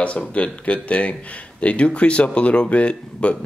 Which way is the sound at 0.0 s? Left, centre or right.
Left.